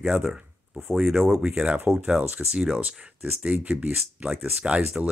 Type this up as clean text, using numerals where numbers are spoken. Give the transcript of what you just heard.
Together. Before you know it, we could have hotels, casinos. This thing could be like the sky's the limit.